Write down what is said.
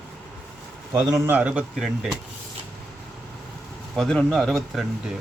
1162, 1162.